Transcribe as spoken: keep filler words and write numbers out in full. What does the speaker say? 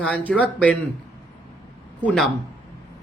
ทานชินวัตรเป็น ผู้นำ